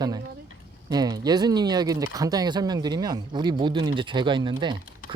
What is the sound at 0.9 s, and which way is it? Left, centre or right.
Speech, centre.